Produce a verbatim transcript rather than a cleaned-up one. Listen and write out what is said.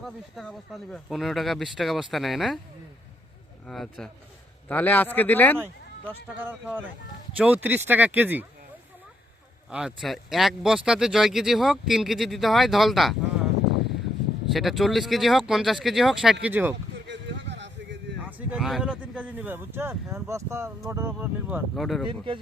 বিশ টাকা বস্তা নিবে। পনেরো টাকা বিশ টাকা বস্তা নেয় না? আচ্ছা, তাহলে আজকে দিলেন দশ টাকার আর খাওয়া নাই। চৌত্রিশ টাকা কেজি। আচ্ছা, এক বস্তাতে জয় কেজি হোক তিন কেজি দিতে হয় ধলতা, সেটা চল্লিশ কেজি হোক, পঞ্চাশ কেজি হোক, ষাট কেজি হোক। আশি কেজি হলো তিন কেজি নিবে, বুঝছেন? এখন বস্তা লোডের উপর নির্ভর। লোডের উপর। তিন কেজি।